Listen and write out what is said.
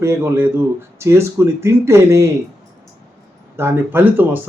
ఉపయోగం లేదు. చేసుకుని తింటేనే దాని ఫలితం వస్తుంది.